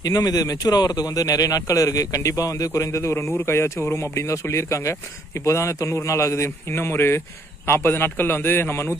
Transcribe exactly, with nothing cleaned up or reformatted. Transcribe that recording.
இன்னும் இது மெச்சூர் ஆகிறதுக்கு வந்து நிறைய நாட்கள் இருக்குது. கண்டிப்பாக வந்து குறைந்தது ஒரு நூறு காயாச்சும் வரும் அப்படின்னு தான் சொல்லியிருக்காங்க. இப்போதானே தொண்ணூறு நாள் ஆகுது. இன்னும் ஒரு நாற்பது நாட்களில் வந்து நம்ம நூற்றி